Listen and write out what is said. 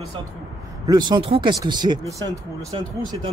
Le Saint-Trou. Le Saint-Trou, qu'est-ce que c'est? Le Saint-Trou. Le Saint-Trou, c'est un